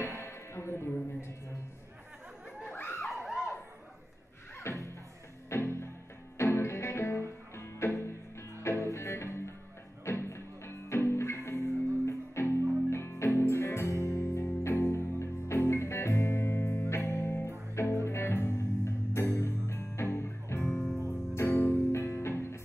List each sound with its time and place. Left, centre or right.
0.0 s music: left
2.7 s dog: left
3.1 s a sound: centre
4.6 s music: left